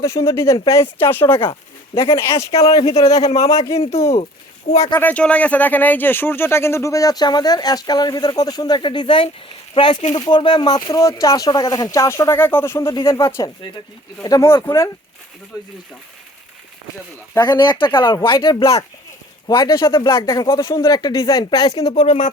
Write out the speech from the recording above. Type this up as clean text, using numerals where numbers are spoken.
কত সুন্দর design, price 400 টাকা। দেখেন অ্যাশ কালারের ভিতরে, দেখেন মামা কিন্তু কুয়াকাটায় চলে গেছে। দেখেন এই যে সূর্যটা কিন্তু ডুবে যাচ্ছে আমাদের। অ্যাশ কালারের ভিতরে কত সুন্দর একটা ডিজাইন, প্রাইস কিন্তু পড়বে মাত্র 400 টাকা। দেখেন 400 টাকায় কত সুন্দর ডিজাইন পাচ্ছেন। এটা কি? এটা মোর খুলেন। এটা তো এই জিনিসটা। এটা না। দেখেন এই একটা কালার, হোয়াইটের ব্ল্যাক, হোয়াইটের সাথে ব্ল্যাক, দেখেন কত সুন্দর একটা ডিজাইন, প্রাইস কিন্তু পড়বে মাত্র।